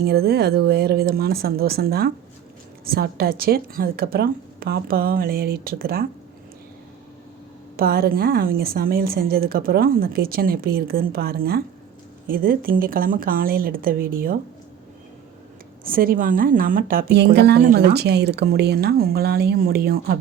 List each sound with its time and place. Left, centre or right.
0.0 s a woman's voice: right
7.8 s a woman's voice: right
15.8 s a woman's voice: right